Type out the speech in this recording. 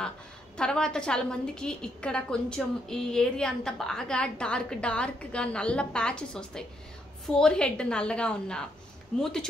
తర్వాత చాలా మందికి ఇక్కడ కొంచెం ఈ ఏరియా అంతా బాగా డార్క్ డార్క్గా నల్ల ప్యాచెస్ వస్తాయి. ఫోర్ హెడ్ నల్లగా ఉన్న, మూతి.